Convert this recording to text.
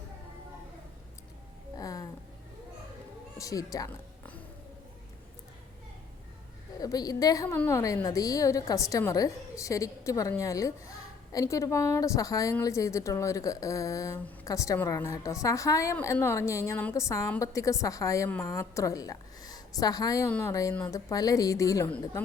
ഷീറ്റാണ്. അപ്പോൾ ഇദ്ദേഹം എന്ന് പറയുന്നത്, ഈ ഒരു കസ്റ്റമർ ശരിക്ക് പറഞ്ഞാൽ എനിക്കൊരുപാട് സഹായങ്ങൾ ചെയ്തിട്ടുള്ള ഒരു കസ്റ്റമറാണ് കേട്ടോ. സഹായം എന്ന് പറഞ്ഞു കഴിഞ്ഞാൽ നമുക്ക് സാമ്പത്തിക സഹായം മാത്രമല്ല, സഹായം എന്ന് പറയുന്നത് പല രീതിയിലുണ്ട്.